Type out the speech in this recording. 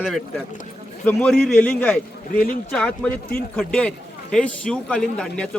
भेटतात. समोर ही रेलिंग आहे. रेलिंगच्या आतमध्ये तीन खड्डे आहेत. हे शिवकालीन धान्याचं.